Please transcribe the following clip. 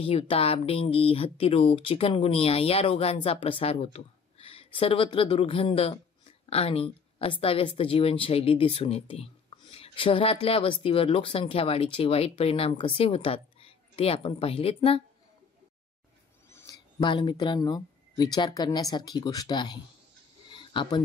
हिवताप, dinghy, हत्तीरोग, chikungunya या रोगांचा प्रसार होतो. सर्वत्र दुर्गंध आणि अस्ताव्यस्त जीवनशैली दिसून येते. शहरातल्या वस्तीवर लोकसंख्या वाढीचे वाईट परिणाम कसे होतात ते आपण पाहिलेत ना? बालमित्रांनो, विचार करण्यासारखी गोष्ट आहे. आपण.